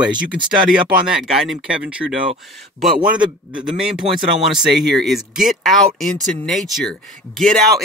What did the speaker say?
You can study up on that guy named Kevin Trudeau. But one of the main points that I want to say here is get out into nature. Get out.